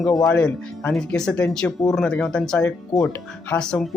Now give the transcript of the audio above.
वाळेल आणि केस त्यांचे पूर्ण किंवा त्यांचा एक कोट हा संपूर्ण.